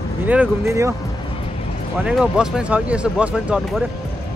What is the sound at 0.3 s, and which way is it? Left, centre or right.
Speech, centre.